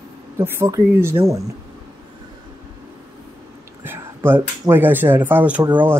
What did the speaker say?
The fuck are you doing? But, like I said, if I was Tortorella,